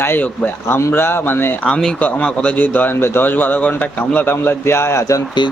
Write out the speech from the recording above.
যাই হোক ভাই, আমরা মানে আমি আমার কথা যদি ধরেন ভাই 10-12 ঘন্টা কামলা টামলা দেওয়া আজান।